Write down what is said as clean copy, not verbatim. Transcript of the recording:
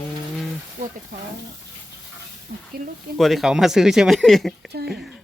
ม กลัวแต่เขา กินลูกกิน กลัวที่เขามาซื้อใช่ไหม ใช่